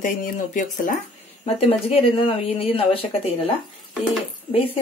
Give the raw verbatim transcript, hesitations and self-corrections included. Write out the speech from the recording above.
ಈ ನೀರನ್ನು ಉಪಯೋಗಿಸಲ್ಲ. ಮತ್ತೆ ಮಜ್ಜಿಗೆ ಇರೋದ್ರಿಂದ ನಾವು ಈ ನೀರಿನ ಅವಶ್ಯಕತೆ ಇರಲ್ಲ. ಈ ಬೇಯಿಸಿ.